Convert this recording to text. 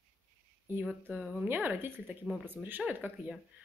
И вот у меня родители таким образом решают, как и я.